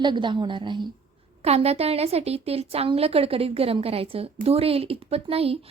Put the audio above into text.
लगदा होणार नाही. कांदा तळण्यासाठी तेल चांगलं कडकडीत गरम करायचं. धूर येईल इतपत नाही.